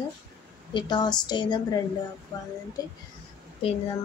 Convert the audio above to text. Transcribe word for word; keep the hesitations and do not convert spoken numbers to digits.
ഈ ടോസ്റ്റ് ചെയ്ത ബ്രെഡ് ആക്കുക. എന്നിട്ട് പിന്നെ.